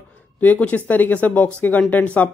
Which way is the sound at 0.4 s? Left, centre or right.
Left.